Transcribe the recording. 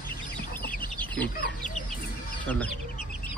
ठीक, चल।